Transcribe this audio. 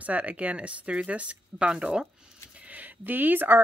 Set again is through this bundle. These are